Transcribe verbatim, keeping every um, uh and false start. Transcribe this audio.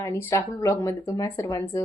आणि राहुल ब्लॉगमध्ये तुम्हा सर्वांचं.